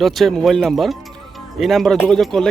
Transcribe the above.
এটা হচ্ছে mobile number, এই নাম্বারে যোগাযোগ করলে।